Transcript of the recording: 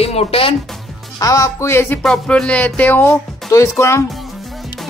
Motor. अब आपको ऐसी प्रॉब्लम लेते हो तो इसको हम।